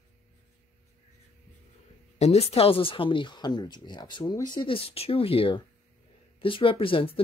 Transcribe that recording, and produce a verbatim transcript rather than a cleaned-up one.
And this tells us how many hundreds we have. So when we see this two here, this represents the